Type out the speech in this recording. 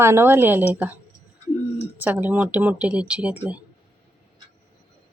पानवाले आले का? चांगले मोठे मोठे लिची घेतले.